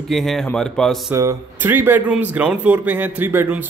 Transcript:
चुके हैं। हमारे पास 3 bedrooms ground floor पे हैं, 3 बेडरूम्स।